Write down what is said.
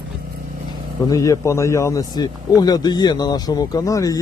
Вони є по наявності. Огляди є на нашому каналі.